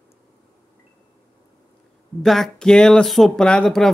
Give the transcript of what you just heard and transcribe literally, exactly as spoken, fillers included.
Dá aquela soprada para